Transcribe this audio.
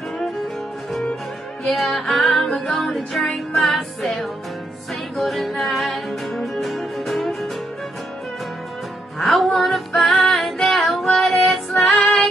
Yeah, I'm gonna drink myself single tonight. I wanna find out what it's like.